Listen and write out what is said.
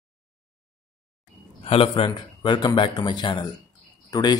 Hello friend, welcome back to my channel. Today